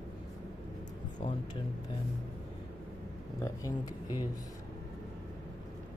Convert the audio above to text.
Fountain pen. The ink is.